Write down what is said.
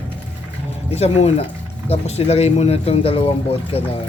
Isa muna. Tapos ilagay muna itong dalawang vodka na.